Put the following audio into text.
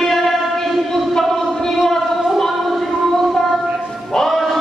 屋敷一つの国は相馬の城さ。わし。